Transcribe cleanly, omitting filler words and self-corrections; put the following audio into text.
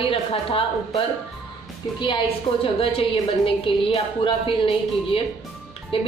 रखा था ऊपर, क्योंकि आइस को जगह चाहिए बनने के लिए। आप पूरा फिल नहीं कीजिए। ये।